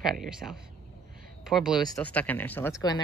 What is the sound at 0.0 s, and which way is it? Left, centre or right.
Speech, centre.